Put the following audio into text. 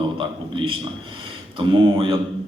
Отак публічно. Тому я.